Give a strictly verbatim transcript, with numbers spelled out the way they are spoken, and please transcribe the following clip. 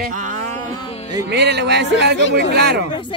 Ah. Mire, le voy a decir algo muy claro.